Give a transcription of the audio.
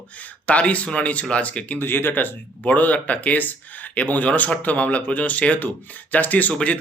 তারই শুনানি ছিল আজকে। কিন্তু যেহেতু একটা বড় একটা কেস এবং জনস্বার্থ মামলা প্রয়োজন, সেহেতু জাস্টিস অভিজিৎ।